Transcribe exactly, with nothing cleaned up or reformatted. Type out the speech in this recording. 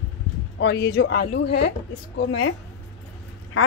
और ये जो आलू है इसको मैं हाथ।